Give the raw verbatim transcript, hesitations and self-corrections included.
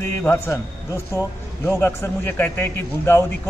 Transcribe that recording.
Version. दोस्तों, लोग अक्सर मुझे कहते हैं कि गुलदाउदी को।